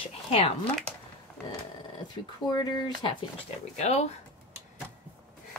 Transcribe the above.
Hem, 3/4, half inch, there we go.